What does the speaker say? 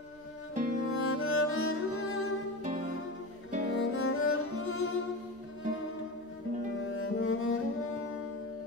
(no speech)